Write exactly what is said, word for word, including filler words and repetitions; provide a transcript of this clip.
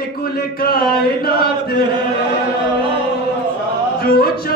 कुल कायनात है। जो।